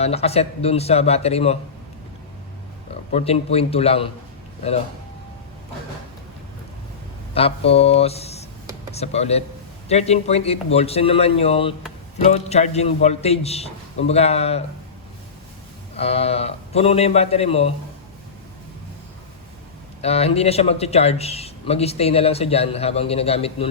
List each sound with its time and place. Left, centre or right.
0.0 s speech: centre
3.1 s speech: centre
7.3 s speech: centre
16.0 s speech: centre
20.0 s speech: centre